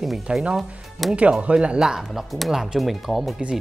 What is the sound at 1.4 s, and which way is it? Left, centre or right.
Speech, right.